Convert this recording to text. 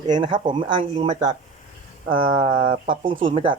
เองนะครับ ผมอ้างอิงมาจาก ปรับปรุงสูตรมาจาก